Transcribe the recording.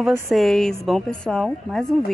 Vocês? Bom, pessoal, mais um vídeo.